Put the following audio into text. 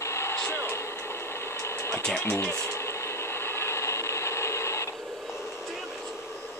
I can't move.